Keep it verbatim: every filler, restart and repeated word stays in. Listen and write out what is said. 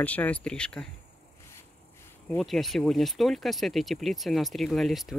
Большая стрижка. Вот я сегодня столько с этой теплицы настригла листвы.